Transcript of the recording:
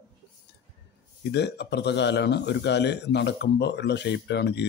ഇത് അപ്പുറത്തെ കാലാണ്. ഒരു കാല് നടക്കുമ്പോൾ ഉള്ള ഷേപ്പിലാണ് ചെയ്തത്.